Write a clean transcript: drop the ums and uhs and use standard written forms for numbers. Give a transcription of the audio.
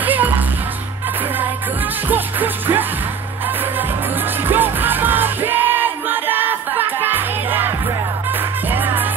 I feel like Gucci. Yo, I'm a bad motherfucker in a Yeah.